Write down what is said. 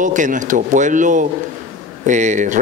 Que nuestro pueblo.